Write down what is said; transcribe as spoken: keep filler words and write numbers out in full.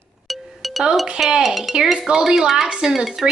Okay, here's Goldilocks and the Three.